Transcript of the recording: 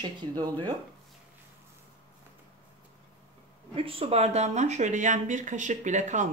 Şekilde oluyor. 3 su bardağından şöyle yani bir kaşık bile kalmadı.